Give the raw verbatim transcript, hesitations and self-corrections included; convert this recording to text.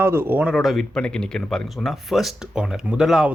ஓனரோட விற்பனைக்கு நிற்கணும்னு பார்த்தீங்கன்னு சொன்னால் ஃபர்ஸ்ட் ஓனர், முதலாவது.